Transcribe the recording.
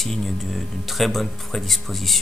Signe d'une très bonne prédisposition.